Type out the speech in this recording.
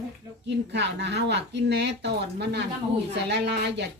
กินข้าวนะฮะว่ากินแหน่ตอนมานั่นคุยใส่ละลายอย่า